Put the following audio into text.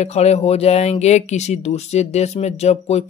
खड़े हो जाएंगे। किसी दूसरे देश में जब कोई।